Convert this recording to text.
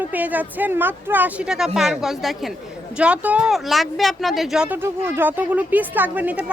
পেয়ে যাচ্ছেন মাত্র 80 টাকা পার গজ। দেখেন যত লাগবে আপনাদের, যতগুলো পিস লাগবে নিতে।